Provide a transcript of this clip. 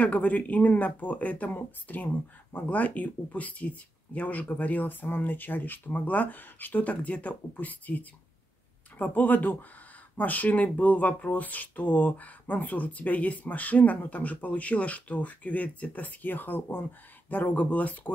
Я говорю именно по этому стриму. Могла и упустить. Я уже говорила в самом начале, что могла что-то где-то упустить. По поводу машины был вопрос, что Мансур, у тебя есть машина, но там же получилось, что в кювет где-то съехал он, дорога была скользкая.